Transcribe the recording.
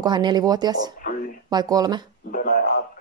Onko hän 4-vuotias vai 3?